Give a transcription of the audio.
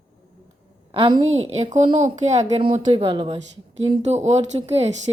আমি এখনও ওকে আগের মতোই ভালোবাসি, কিন্তু ওর চোখে।